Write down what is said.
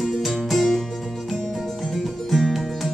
(no speech)